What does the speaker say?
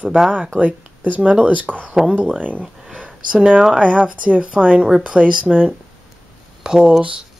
The back, like this metal is crumbling. So now I have to find replacement poles.